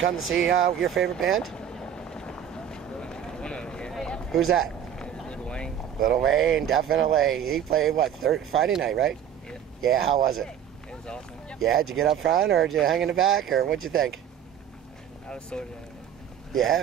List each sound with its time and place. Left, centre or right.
0.2 s speech: centre
1.5 s run: centre
5.3 s boat: left
6.0 s speech: centre
10.9 s vehicle: left
11.6 s speech: centre
13.7 s speech: centre
15.2 s speech: left
16.5 s speech: centre